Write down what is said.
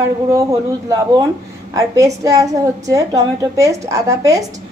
গুঁড়ো, হলুদ, লবণ, আর পেস্টে আছে হচ্ছে টমেটো পেস্ট, আদা পেস্ট।